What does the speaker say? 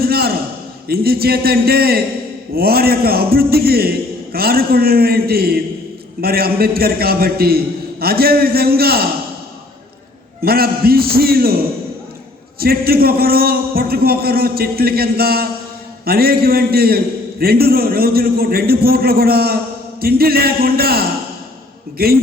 చేస్తున్నారు. ఎందుచేతంటే వారి యొక్క అభివృద్ధికి కారకుడైనటువంటి మరి అంబేద్కర్ కాబట్టి. అదేవిధంగా మన బీసీలు చెట్టుకొకరు పుట్టుకొకరు చెట్ల కింద అనేకటువంటి 2 రోజులు 2 పూటలు కూడా తిండి లేకుండా గంజి.